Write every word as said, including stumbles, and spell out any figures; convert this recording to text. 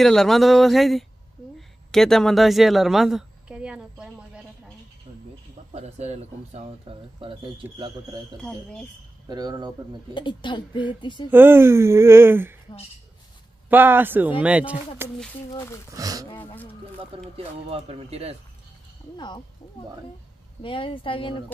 El Armando, vos, Heidi? ¿Qué te ha mandado a decir el Armando? Que ya nos podemos ver otra vez. Va para hacer el, ¿cómo se llama otra vez? Para hacer el chiplaco otra vez. Tal vez. Pero yo no lo voy a permitir. Y tal vez, dice. Pa' su mecha. No vas a permitir vos de que vea la gente. ¿Quién va a permitir? ¿A vos vas a permitir eso? No. Bye. Ve, a veces está viendo.